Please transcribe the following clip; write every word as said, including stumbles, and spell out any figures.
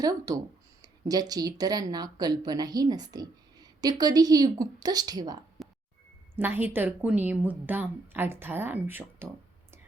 ठरवतो ज्याची इतरांना कल्पनाही नसते. ते कधीही गुप्तच ठेवा, नाहीतर कुणी मुद्दाम अडथळा आणू शकतो.